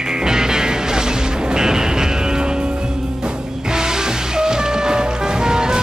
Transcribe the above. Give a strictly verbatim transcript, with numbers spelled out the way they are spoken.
(no speech)